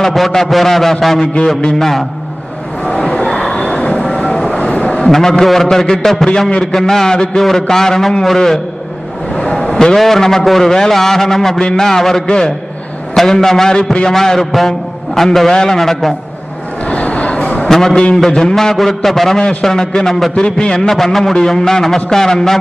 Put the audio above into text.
போட்டா போறாதா சுவாமிக்கு அப்படின்னா, நமக்கு ஒருத்தர்கிட்ட பிரியம் இருக்குன்னா அதுக்கு ஒரு காரணம், ஒரு ஏதோ ஒரு நமக்கு ஒரு வேலை ஆகணும் அப்படின்னா அவருக்கு தகுந்த மாதிரி பிரியமா இருப்போம், அந்த வேலை நடக்கும். நமக்கு இந்த ஜென்மா கொடுத்த பரமேஸ்வரனுக்கு நம்ம திருப்பி என்ன பண்ண முடியும்னா நமஸ்காரம் தான்.